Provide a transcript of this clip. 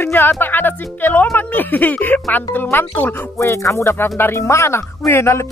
Ternyata ada si kelomang nih. Mantul-mantul. Weh, kamu datang dari mana? Weh, nale.